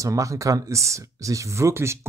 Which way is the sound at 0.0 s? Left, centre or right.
Right.